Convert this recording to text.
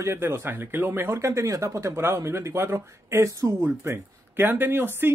De Los Ángeles, que lo mejor que han tenido esta postemporada 2024 es su bullpen, que han tenido 5